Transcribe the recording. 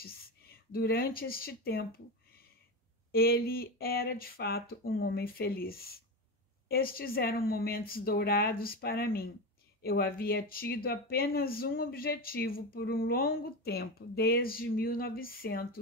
Durante este tempo, ele era de fato um homem feliz. Estes eram momentos dourados para mim. Eu havia tido apenas um objetivo por um longo tempo, desde 1900.